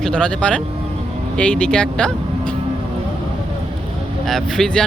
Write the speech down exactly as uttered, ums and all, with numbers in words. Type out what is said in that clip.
ধরাতে পারেন। এই দিকে একটা ফ্রিজিয়ান।